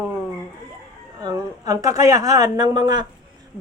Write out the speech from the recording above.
Ang kakayahan ng mga